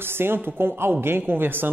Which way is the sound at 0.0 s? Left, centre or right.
Right.